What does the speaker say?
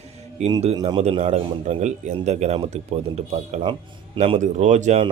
இன்று நமது நாடக மன்றங்கள் எந்த கிராமத்துக்கு போகுது என்று பார்க்கலாம். நமது ரோஜா.